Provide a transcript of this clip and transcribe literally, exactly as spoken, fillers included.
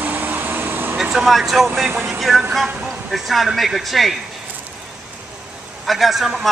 And somebody told me when you get uncomfortable, it's time to make a change. I got some of my